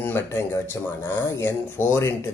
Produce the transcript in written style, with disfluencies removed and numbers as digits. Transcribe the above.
மட்டும் இங்கே வச்சோமானா என் 4 இன்ட்டு.